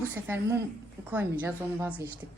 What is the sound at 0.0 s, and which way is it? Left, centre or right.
A woman's voice, centre.